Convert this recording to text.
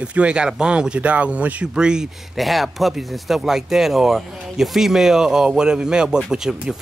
If you ain't got a bond with your dog, and once you breed, they have puppies and stuff like that, or your female or whatever male, but your